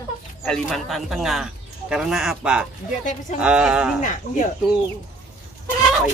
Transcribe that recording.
Kalimantan Tengah. Karena apa? Itu.